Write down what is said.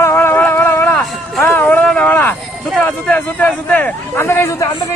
வாடா வாடா வாடா வாடா. அவ்வளவுதான், வாடா. சுத்து சுத்து சுத்து சுத்து. அந்த கை சுத்து, அந்த கை.